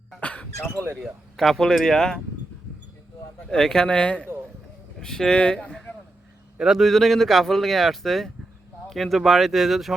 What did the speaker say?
কাফল area. কাফল area. এখানে এরা দুইজনে কিন্তু কাফল নিয়ে আসছে, কিন্তু বাড়িতে।